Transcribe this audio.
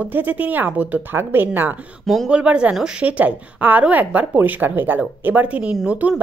মধ্যে যে তিনি আবদ্ধ থাকবেন না, মঙ্গলবার যেন সেটাই আরও একবার পরিষ্কার হয়ে গেল। এবার তিনি নতুন।